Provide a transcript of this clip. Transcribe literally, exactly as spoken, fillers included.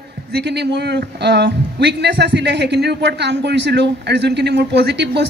যিখিনি মোৰ উইকনেছ আছিলে, সেইখিনিৰ ওপৰত কাম কৰিছিলোঁ আৰু যোনখিনি মোৰ পজিটিভ বস্তু।